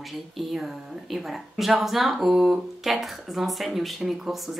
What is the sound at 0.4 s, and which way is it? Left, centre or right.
Speech, centre.